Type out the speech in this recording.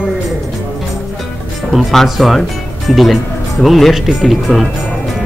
Password দিবেন এবং নেক্সটে ক্লিক করুন।